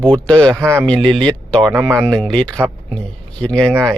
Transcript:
บูสเตอร์ 5 มิลลิลิตรต่อน้ำมัน 1 ลิตรครับนี่คิดง่ายๆ